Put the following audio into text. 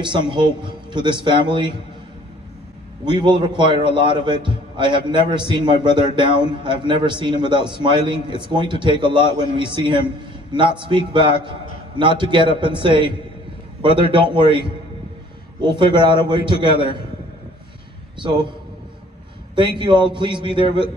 Some hope to this family. We will require a lot of it. I have never seen my brother down. I have never seen him without smiling. It's going to take a lot when we see him not speak back, not to get up and say, "Brother, don't worry. We'll figure out a way together." So, thank you all. Please be there with.